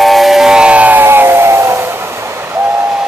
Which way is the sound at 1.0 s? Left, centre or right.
Right.